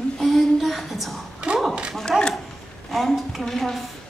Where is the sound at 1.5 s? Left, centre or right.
Centre.